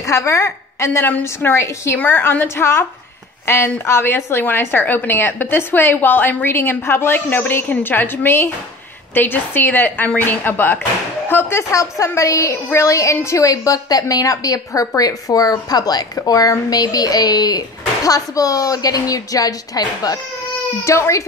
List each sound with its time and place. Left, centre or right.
0.0 s a woman's voice: left
11.7 s a woman's voice: left
20.8 s a woman's voice: left